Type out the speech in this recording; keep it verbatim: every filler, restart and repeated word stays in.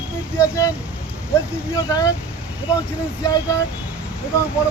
দিয়েছেন এসডিপিও সাহেব এবং ছিলেন সিআই সাহেব এবং বড়।